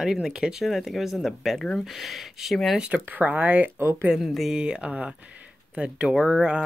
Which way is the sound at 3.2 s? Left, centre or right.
Right.